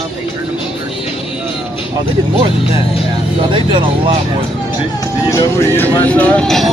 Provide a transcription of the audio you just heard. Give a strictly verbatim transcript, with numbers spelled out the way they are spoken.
They turned them over to. Uh, Oh, they did more than that. Yeah. No, they've done a lot more than that. Do, do you know who the Edomites are?